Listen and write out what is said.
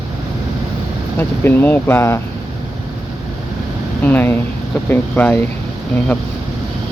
น่าจะเป็นโมกลา ข้างในก็เป็นไกลนี่ครับ